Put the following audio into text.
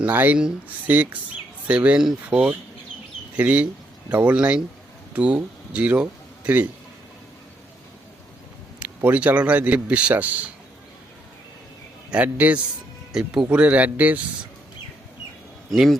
9674399203। পরিচালনায় দিলীপ বিশ্বাস। অ্যাড্রেস, এই পুকুরের অ্যাড্রেস নিম।